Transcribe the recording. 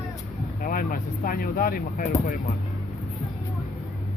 Давай, Мась, останній удар і махай рукою мамі.